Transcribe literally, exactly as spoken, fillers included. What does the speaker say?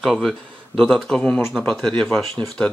Dodatkowo można baterię właśnie wtedy.